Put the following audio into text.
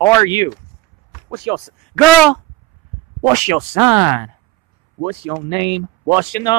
Are you? What's your girl? What's your sign? What's your name? What's your number?